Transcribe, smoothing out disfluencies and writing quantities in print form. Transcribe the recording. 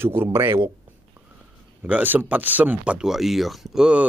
Cukur brewok. Nggak sempat-sempat wah iya.